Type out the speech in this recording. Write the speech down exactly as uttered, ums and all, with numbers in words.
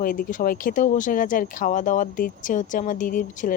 এদিকে সবাই খেতেও বসে গেছে, আর খাওয়া দাওয়া দিচ্ছে হচ্ছে আমার দিদির ছেলে।